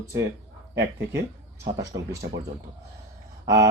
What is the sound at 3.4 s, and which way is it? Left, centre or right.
Speech, centre.